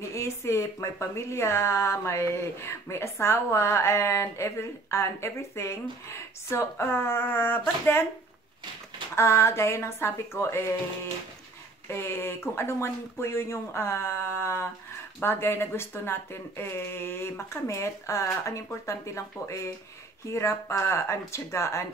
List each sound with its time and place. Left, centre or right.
0.1 s speech: left
9.1 s speech: left
11.9 s speech: left